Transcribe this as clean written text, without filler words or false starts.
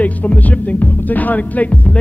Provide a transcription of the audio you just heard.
From the shifting of tectonic plates.